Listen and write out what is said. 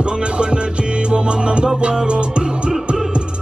Con el corne chivo mandando fuego.